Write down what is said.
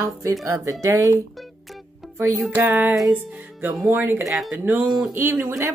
Outfit of the day for you guys. Good morning, good afternoon, evening, whenever.